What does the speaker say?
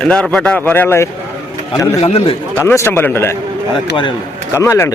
എന്താ ഉറപ്പേട്ട പറയാനുള്ളത്? കന്നുണ്ട്. കന്ന് ഇഷ്ടം പോലെ ഉണ്ടല്ലേ? അതൊക്കെ പറയുള്ളൂ. കന്നല്ലാണ്ട്.